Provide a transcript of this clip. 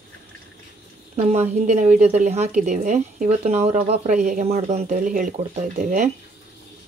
ನಮ್ಮ ಹಿಂದಿನ ವಿಡಿಯೋದಲ್ಲಿ ಹಾಕಿದ್ದೇವೆ. ಇವತ್ತು ನಾವು ರವಾ ಫ್ರೈ ಹೇಗೆ ಮಾಡೋದು ಅಂತೇಳಿ ಹೇಳಿಕೊಡ್ತಾ ಇದ್ದೇವೆ.